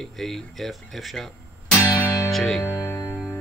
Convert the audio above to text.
E, F, F sharp, G.